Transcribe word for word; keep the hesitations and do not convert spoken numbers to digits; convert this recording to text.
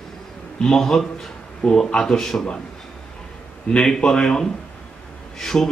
মহৎ ও আদর্শবান, ন্যায়পরায়ণ।